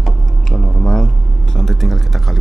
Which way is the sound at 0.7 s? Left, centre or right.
Centre.